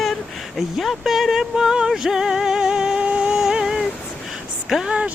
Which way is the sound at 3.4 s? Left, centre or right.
Centre.